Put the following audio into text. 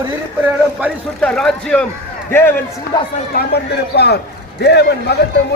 இருக்கிற இடம் பரிசுத்த ராஜ்யம். தேவன் சிங்காசனத்தில் அமர்ந்திருப்பார். தேவன் மகத்துவம்.